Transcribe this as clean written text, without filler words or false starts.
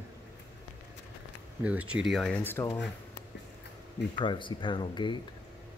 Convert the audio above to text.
Newest GDI install, new privacy panel gate.